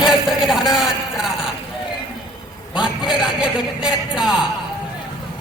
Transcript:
संविधानाचा, भारतीय राज्यघटनेचा.